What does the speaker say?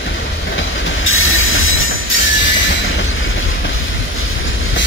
(no speech)